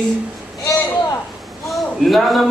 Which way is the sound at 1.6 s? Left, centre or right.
Centre.